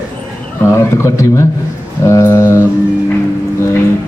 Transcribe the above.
Of the कन्ट्रीमा।